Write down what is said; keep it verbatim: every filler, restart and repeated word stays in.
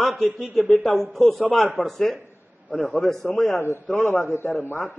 કહેતી કે બેટા ઉઠો, સવાર પડશે. અને હવે સમય આવે ત્રણ વાગે ત્યારે માં.